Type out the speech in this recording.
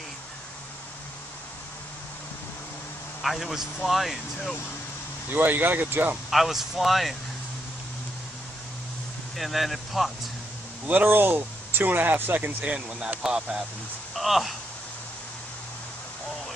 I was flying too. You are. You got a good jump. I was flying. And then it popped. Literal 2.5 seconds in when that pop happens. Ugh.